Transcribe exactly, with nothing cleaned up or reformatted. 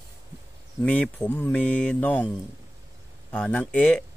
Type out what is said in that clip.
มีผมมีน้อง นางเอ๊ะ